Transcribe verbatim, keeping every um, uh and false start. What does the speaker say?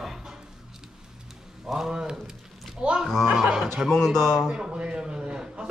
어항은 아, 잘 먹는다. 보내려면은.